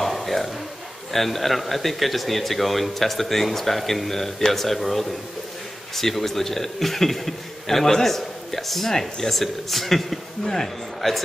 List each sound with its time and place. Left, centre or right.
0.0 s a sound: centre
1.1 s a man's voice: centre
11.0 s speech: centre